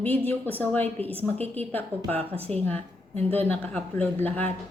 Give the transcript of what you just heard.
Video ko sa YT is makikita ko pa kasi nga nandun naka-upload lahat.